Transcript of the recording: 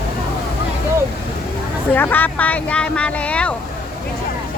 เสือพาไปยายมาแล้ว